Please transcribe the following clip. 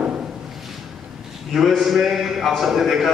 US में आप सबने देखा।